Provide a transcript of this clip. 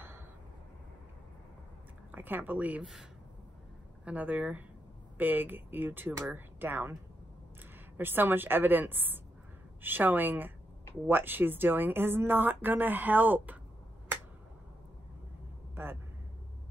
I can't believe another big YouTuber down. There's so much evidence showing what she's doing is not gonna help. But